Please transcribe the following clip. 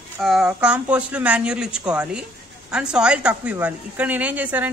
కాంపోస్ట్లు మాన్యూర్లు ఇచ్చుకోవాలి and soil తక్కువ ఇవ్వాలి. ఇక్కడ నేనేం చేశానంటే